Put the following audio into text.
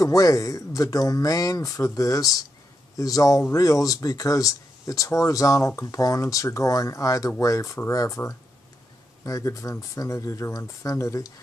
The way, the domain for this is all reals because its horizontal components are going either way forever, negative infinity to infinity.